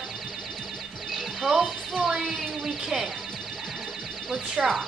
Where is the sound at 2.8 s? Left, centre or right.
Centre.